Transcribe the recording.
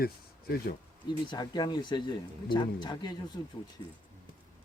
세죠. 입이 작게 하는 게 세지. 모으는 거. 작게 해줄수록 좋지.